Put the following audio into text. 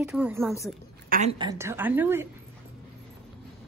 Mom's sleep. I knew it.